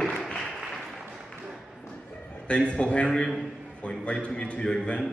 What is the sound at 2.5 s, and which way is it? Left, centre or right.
Speech, left.